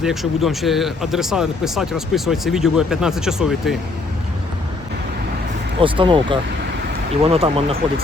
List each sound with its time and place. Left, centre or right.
0.0 s speech: centre
5.8 s speech: centre